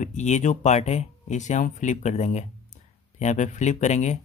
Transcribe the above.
ये जो पार्ट है इसे हम फ्लिप कर देंगे। तो यहाँ पे फ्लिप करेंगे।